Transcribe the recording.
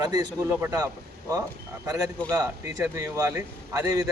ప్రతి స్కూల్ లోపల తరగతికి ఒక టీచర్ని ఇవ్వాలి. అదేవిధంగా.